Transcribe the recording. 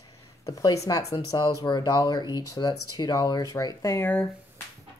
The placemats themselves were $1 each, so that's $2 right there.